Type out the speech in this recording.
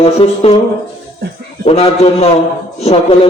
অসুস্থ, ওনার জন্য সকলে।